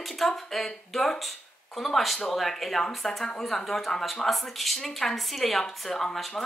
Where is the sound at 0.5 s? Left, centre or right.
Centre.